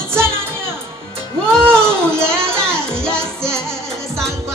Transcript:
Telling you. Whoa, yeah, yes.